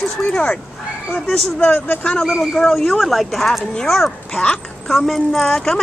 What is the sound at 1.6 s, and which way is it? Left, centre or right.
Speech, left.